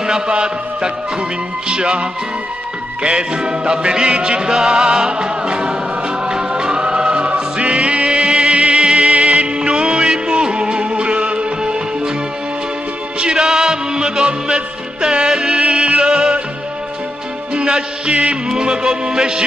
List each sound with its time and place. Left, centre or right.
0.0 s music: right
13.2 s music: centre
17.6 s music: right